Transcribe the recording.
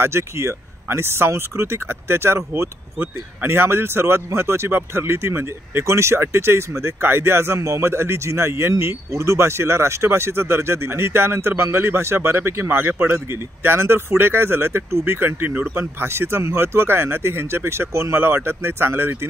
राजकीय आणि सांस्कृतिक अत्याचार होत होते. आणि ह्यामधील सर्वात महत्त्वाची बाब ठरली ती म्हणजे 1948मध्ये कायदे आझम मोहम्मद अली जिना यांनी उर्दू भाषेला राष्ट्रभाषेचा दर्जा दिला आणि त्यानंतर बंगाली भाषा बऱ्यापैकी मागे पडत गेली. त्यानंतर पुढे काय झालं ते to be continued, पण भाषेचं महत्त्व काय आहे ना ते ह्यांच्यापेक्षा कोण मला वाटत नाही चांगल्या रीतीने.